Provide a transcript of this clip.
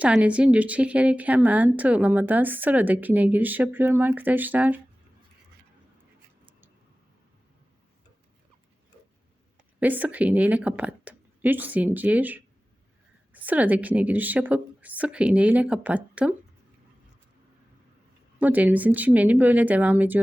Tane zincir çekerek hemen tığlamada sıradakine giriş yapıyorum arkadaşlar. Ve sık iğne ile kapattım. 3 zincir, sıradakine giriş yapıp sık iğne ile kapattım. Modelimizin çimeni böyle devam ediyor.